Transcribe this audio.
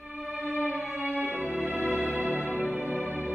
(no speech)